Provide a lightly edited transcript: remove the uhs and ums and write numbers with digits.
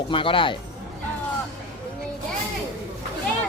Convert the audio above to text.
มาก็ได้ แดง